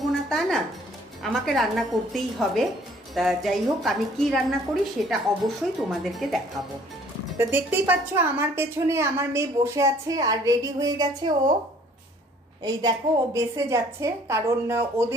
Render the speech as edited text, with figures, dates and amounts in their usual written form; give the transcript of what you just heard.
না তা না, আমাকে রান্না করতেই হবে। তা যাই হোক, আমি কি রান্না করি সেটা অবশ্যই তোমাদেরকে দেখাবো। তো দেখতেই পাচ্ছ আমার পেছনে আমার মেয়ে বসে আছে আর রেডি হয়ে গেছে ও। এই দেখো ও বেসে যাচ্ছে, কারণ ওদের।